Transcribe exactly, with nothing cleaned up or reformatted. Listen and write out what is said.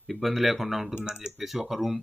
ఇబ్బంది లేకుండా ఉంటుందని చెప్పేసి ఒక రూమ్.